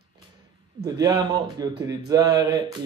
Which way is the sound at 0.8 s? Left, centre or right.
Centre.